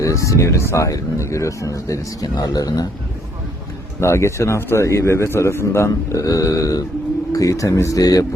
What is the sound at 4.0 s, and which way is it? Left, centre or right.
Speech, left.